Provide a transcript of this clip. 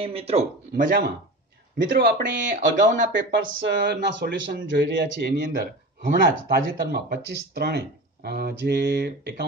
મિત્રો, મજામાં? મિત્રો, આપણે અગાઉના પેપર્સના સોલ્યુશન જોઈ રહ્યા છીએ. એની અંદર હમણાં જ તાજેતરમાં 25/3 જે એકાઉન્ટ.